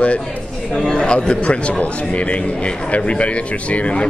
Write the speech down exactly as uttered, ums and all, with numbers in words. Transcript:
Of the principals, meaning everybody that you're seeing in the